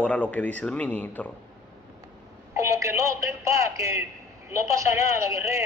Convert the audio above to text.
Ahora lo que dice el ministro. Como que no, ten paz, que no pasa nada, guerrero.